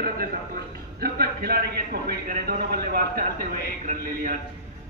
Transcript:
से संतुष्ट। जब तक खिलाड़ी गेंद को फील्ड करे, दोनों बल्लेबाज टहलते हुए एक रन ले लिया।